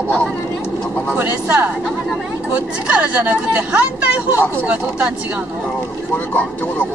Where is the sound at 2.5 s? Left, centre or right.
Centre.